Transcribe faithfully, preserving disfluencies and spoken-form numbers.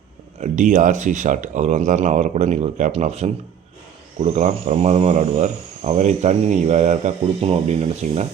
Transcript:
TRC shot அவர் வந்தார்னா அவரை கூட நீங்கள் ஒரு கேப்டன் ஆப்ஷன் கொடுக்கலாம். பிரமாதமாக விளாடுவார். அவரை தாண்டி நீங்கள் வேறு யாருக்கா கொடுக்கணும் அப்படின்னு நினச்சிங்கன்னா.